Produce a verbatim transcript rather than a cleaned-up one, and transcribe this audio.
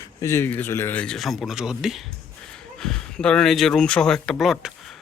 এই যে এদিকে চলে গেলে এই যে সম্পূর্ণ চৌহদ্দি। ধরেন এই যে রুম সহ একটা প্লট।